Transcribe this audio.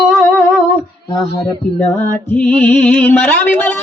Haharapin natin. Maraming maraming.